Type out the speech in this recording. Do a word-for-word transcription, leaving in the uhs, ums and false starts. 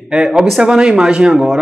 É, observa na imagem agora.